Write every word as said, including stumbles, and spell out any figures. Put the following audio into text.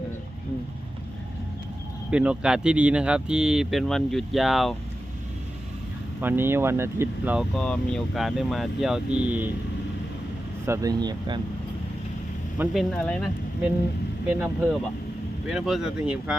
อืม เป็นโอกาสที่ดีนะครับที่เป็นวันหยุดยาว วันนี้วันอาทิตย์เราก็มีโอกาสได้มาเที่ยวที่ สัตหีบกัน มันเป็นอะไรนะ เป็นเป็นอำเภอป่ะ เป็นอำเภอสัตหีบครับ